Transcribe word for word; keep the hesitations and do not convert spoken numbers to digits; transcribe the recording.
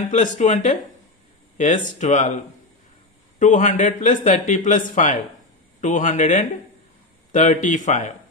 Plus two అంటే yes twelve. Two hundred plus thirty plus five, two hundred and thirty five.